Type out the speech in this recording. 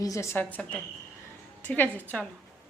ভিজে সাথে সাথে। ঠিক আছে, চলো।